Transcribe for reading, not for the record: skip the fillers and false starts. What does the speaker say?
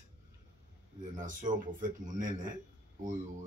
De nation, prophète monene oyo.